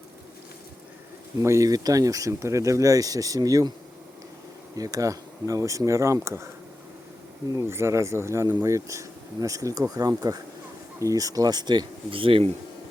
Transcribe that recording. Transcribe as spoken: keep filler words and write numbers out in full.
Мої вітання всім. Передивляюся сім'ю, яка на восьми рамках. Ну, зараз оглянемо, і на скількох рамках її скласти в зиму.